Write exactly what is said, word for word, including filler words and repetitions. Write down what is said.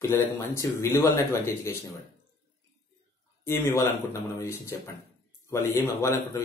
పిల్లలకు మంచి విలువలైనటువంటి ఎడ్యుకేషన్ ఇవ్వండి. ఏమి ఇవ్వాలనుకుంటున్నాం మనం ఈ విషయం చెప్పండి. వాళ్ళు ఏమి అవ్వాలనుకుంటున్న.